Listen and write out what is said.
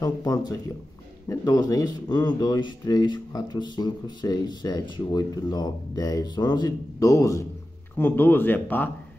São quantos aqui, ó? É 12, não é isso? 1, 2, 3, 4, 5, 6, 7, 8, 9, 10, 11, 12. Como 12 é par,